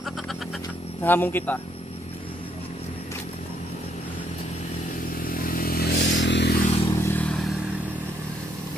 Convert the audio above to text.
Nahamon kita.